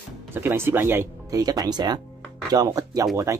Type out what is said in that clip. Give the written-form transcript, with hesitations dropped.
Sau khi bạn siết lại như vậy thì các bạn sẽ cho một ít dầu vào tay.